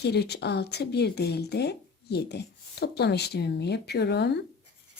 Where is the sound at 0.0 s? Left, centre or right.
Left.